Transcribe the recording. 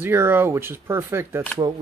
0, which is perfect. That's what